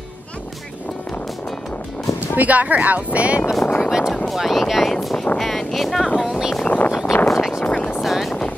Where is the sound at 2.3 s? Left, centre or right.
Right.